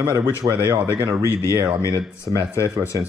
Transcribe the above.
No matter which way they are, they're going to read the air. I mean, it's a mass airflow sensor.